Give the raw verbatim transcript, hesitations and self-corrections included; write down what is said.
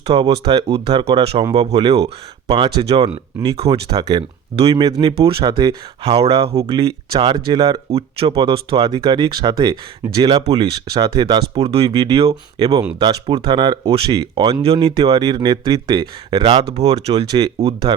অবস্থায় উদ্ধার করা সম্ভব হলেও পাঁচজন নিখোঁজ থাকেন। দুই মেদিনীপুর সাথে হাওড়া, হুগলি চার জেলার উচ্চপদস্থ আধিকারিক, সাথে জেলা পুলিশ, সাথে দাসপুর দুই বিডিও এবং দাসপুর থানার ওসি অঞ্জনি তেওয়ারির নেতৃত্বে রাতভর চলছে উদ্ধার।